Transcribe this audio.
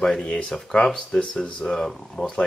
By the Ace of Cups. This is most likely.